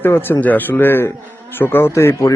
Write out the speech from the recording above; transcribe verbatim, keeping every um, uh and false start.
দেখতে পাচ্ছেন যে আসলে শোকাহত এই পরিবার।